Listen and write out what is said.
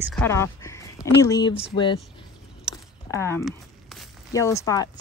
Cut off any leaves with yellow spots.